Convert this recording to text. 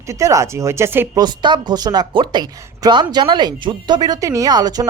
দিতে রাজি হয়েছে। সেই প্রস্তাব ঘোষণা করতেই ট্রাম্প জানালেন, যুদ্ধবিরতি নিয়ে আলোচনা।